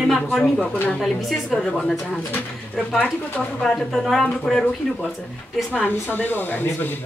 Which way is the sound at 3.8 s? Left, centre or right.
Centre.